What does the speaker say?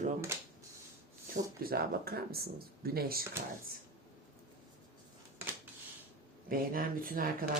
Çok güzel, bakar mısınız? Güneş kartı. Beğenen bütün arkadaşlar.